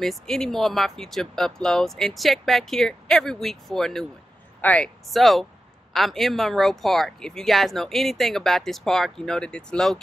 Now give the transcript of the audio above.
Miss any more of my future uploads and check back here every week for a new one. All right, so I'm in Monroe Park. If you guys know anything about this park, you know that it's low